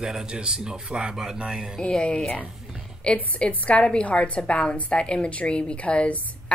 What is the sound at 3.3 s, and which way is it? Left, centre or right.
A woman's voice, left.